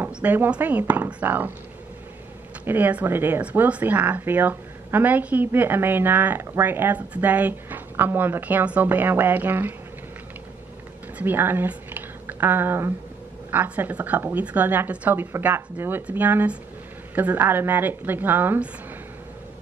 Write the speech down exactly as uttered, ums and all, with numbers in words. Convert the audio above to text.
They won't say anything. So it is what it is. We'll see how I feel. I may keep it, I may not. Right as of today, I'm on the cancel bandwagon, to be honest. Um, I said this a couple weeks ago and I just totally forgot to do it, to be honest, because it automatically comes.